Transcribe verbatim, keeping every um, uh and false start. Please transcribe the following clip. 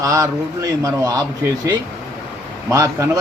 ఆ రోడ్ని మనం ఆఫ్ చేసి మా కన్వర్.